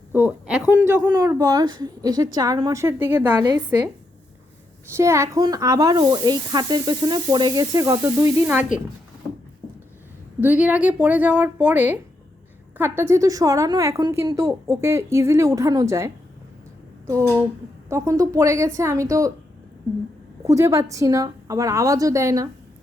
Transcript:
তো এখন যখন ওর বয়স এসে 4 মাসের দিকে দাঁড়িয়েছে, সে এখন আবারও এই খাটের পেছনে পড়ে গেছে গত 2 দিন আগে। 2 দিন আগে পড়ে যাওয়ার পরে খাটটা যেহেতু সরানো, এখন কিন্তু ওকে ইজিলি উঠানো যায়। তো তখন তো পড়ে গেছে, আমি তো খুঁজে পাচ্ছি না, আবার আওয়াজও দেয় না।